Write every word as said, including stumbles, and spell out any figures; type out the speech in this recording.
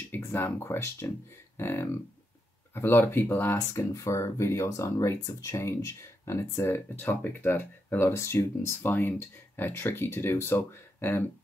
Exam question. Um, I have a lot of people asking for videos on rates of change, and it's a, a topic that a lot of students find uh, tricky to do. So um,